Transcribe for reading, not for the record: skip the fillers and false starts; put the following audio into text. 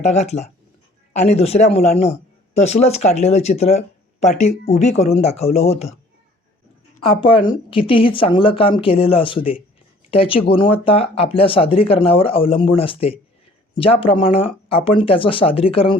घातला आणि दुसऱ्या मुलानं तसलंच काढलेलं चित्र पाटी उभी करून दाखवलं होतं. आपण कितीही चांगलं काम केलेलं असू दे, त्याची गुणवत्ता आपल्या सादरीकरणावर अवलंबून असते. ज्याप्रमाणं आपण त्याचं सादरीकरण.